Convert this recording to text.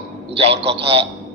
যাওয়ার কথা।